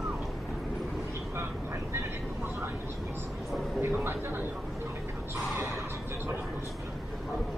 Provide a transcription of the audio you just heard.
반대를 했던 것으로 알려지고 있습니다. 이건 맞잖아요. 그렇죠. 지금 제 저녁 보시면.